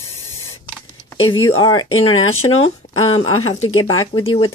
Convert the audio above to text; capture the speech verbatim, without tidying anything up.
If you are international, um, I'll have to get back with you with